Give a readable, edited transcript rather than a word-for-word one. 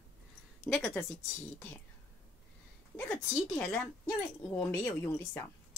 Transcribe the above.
呢個就是磁鐵。呢個磁鐵呢，因為我沒有用的時候。